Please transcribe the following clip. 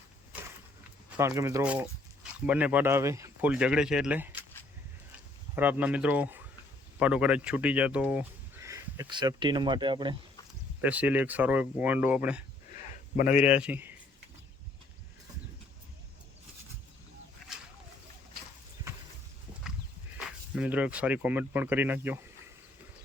કારણ કે મિત્રો, બંને પાડા હવે ફૂલ ઝઘડે છે, એટલે રાતના મિત્રો પાડો કદાચ છૂટી જાય તો એક સેફ્ટીના માટે આપણે સ્પેશિયલી એક સારો એક વાંડો આપણે બનાવી રહ્યા છીએ. મિત્રો, એક સારી કોમેન્ટ પણ કરી નાખજો.